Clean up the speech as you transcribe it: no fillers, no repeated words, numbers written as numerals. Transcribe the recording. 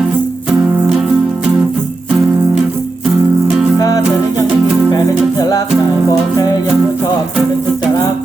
ถ้าเธอนั้นยังไม่มีแฟนแล้วฉันจะรักได้ บอกแค่ยังว่าชอบเธอแล้วฉันจะรัก